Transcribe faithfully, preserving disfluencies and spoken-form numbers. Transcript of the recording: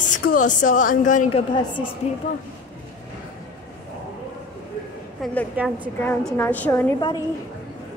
School, so I'm going to go past these people. I look down to ground to not show anybody.